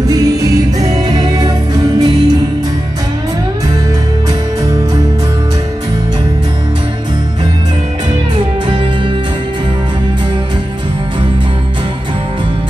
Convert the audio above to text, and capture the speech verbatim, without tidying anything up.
Be there for me.